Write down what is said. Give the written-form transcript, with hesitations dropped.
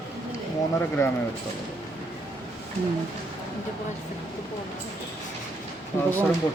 3.5 ഗ്രാമേ വരത്തുള്ളൂ. അവസരം.